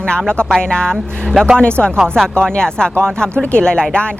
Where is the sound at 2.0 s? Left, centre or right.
Centre.